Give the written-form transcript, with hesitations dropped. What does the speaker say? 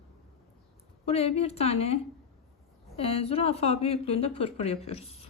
Buraya bir tane zürafa büyüklüğünde pırpır yapıyoruz.